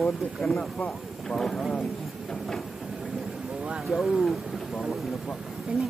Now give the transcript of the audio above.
Kena, Pak. Bawahan. Jauh. Bawahnya, Pak. Ini.